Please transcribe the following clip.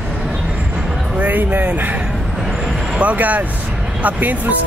Hey man. Well guys, I've been through.